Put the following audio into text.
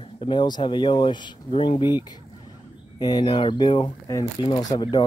The males have a yellowish green beak and bill, and the females have a dark.